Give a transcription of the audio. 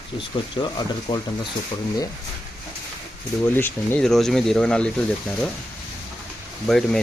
చూసుకోవచ్చు, udder quality అంతా super ఉంది. ఇది ఒలిషన్ అండి. ఇది రోజు మీద 24 లీటర్లు చెప్పినారు. బయట.